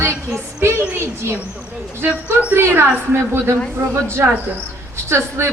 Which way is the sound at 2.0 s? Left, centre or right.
Right.